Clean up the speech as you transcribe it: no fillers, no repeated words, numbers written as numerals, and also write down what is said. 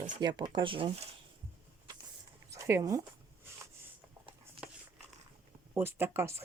Зараз я покажу схему. Ось така.